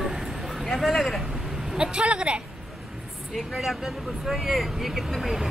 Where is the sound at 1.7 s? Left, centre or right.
Centre.